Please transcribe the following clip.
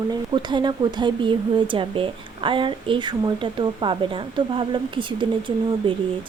কোথায় না কোথায় বিয়ে হয়ে যাবে, আর এই সময়টা তো পাবে না। তো ভাবলাম কিছুদিনের জন্য বেরিয়ে।